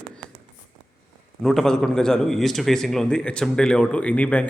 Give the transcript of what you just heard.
111 గజాలు ఈస్ట్ ఫేసింగ్లో ఉంది. HMDA layout, any bank.